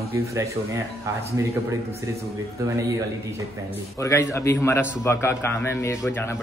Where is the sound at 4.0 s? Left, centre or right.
Centre.